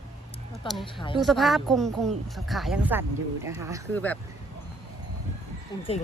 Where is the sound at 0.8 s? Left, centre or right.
Centre.